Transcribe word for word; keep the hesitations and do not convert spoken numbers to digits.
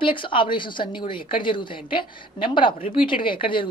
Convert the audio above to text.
Complex operations అన్నీ కూడా ఎక్కడ జరుగుతాయంటే నెంబర్ ఆఫ్ రిపీటెడ్గా ఎక్కడ జరుగుతాయి?